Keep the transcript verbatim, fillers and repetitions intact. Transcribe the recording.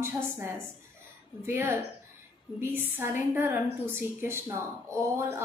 Consciousness, where we surrender unto Sri Krishna all.